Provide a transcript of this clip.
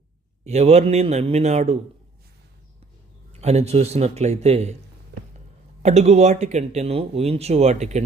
ఎవరిని నమ్మినాడు అని చూసినట్లయితే, అడుగు వాటి కంటేను ఊహించు వాటి.